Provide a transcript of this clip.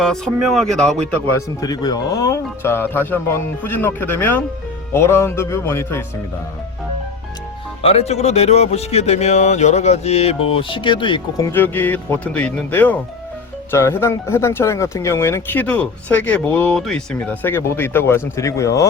선명하게 나오고 있다고 말씀드리고요. 자, 다시 한번 후진 넣게 되면 around view 모니터 있습니다. 아래쪽으로 내려와 보시게 되면 여러가지 뭐 시계도 있고 공조기 버튼도 있는데요. 자, 해당 차량 같은 경우에는 키도 3개 모두 있습니다. 3개 모두 있다고 말씀드리고요.